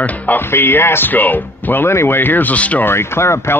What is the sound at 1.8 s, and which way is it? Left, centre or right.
A man's voice, left.